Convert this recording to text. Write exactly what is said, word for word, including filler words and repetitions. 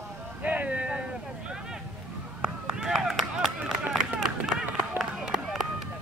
Yeah.